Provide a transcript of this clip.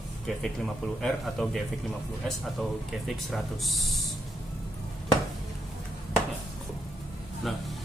GFX 50R atau GFX 50S atau GFX 100. Nah,